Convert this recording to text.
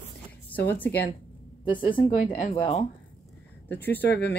So once again, this isn't going to end well. The true story of a